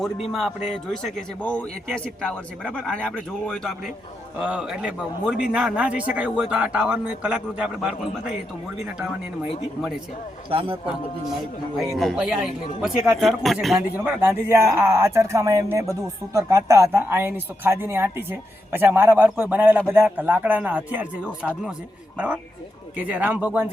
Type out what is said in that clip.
મોરબીમાં આપણે જોઈ શકીએ છીએ, બહુ ઐતિહાસિક ટાવર છે, બરાબર. આને આપણે જોવો હોય તો આપણે એટલે મોરબી ના જઈ શકાય એવું હોય તો આ ટાવરનું એક કલાકૃતિ આપણે બાળકોને બતાવીએ તો મોરબીના ટાવરની એને માહિતી મળે છે. સામે પણ બધી માહિતી. હા, એ કહું, આ એક લીધું. પછી એક આ ચરખો છે ગાંધીજીનો, બરાબર. ગાંધીજી આ ચરખામાં એમને બધું સૂતર કાઢતા હતા. આ એની ખાદીની આંટી છે. પછી આ મારા બાળકોએ બનાવેલા બધા લાકડાના હથિયાર છે, જો સાધનો છે, બરાબર, કે જે રામ ભગવાન.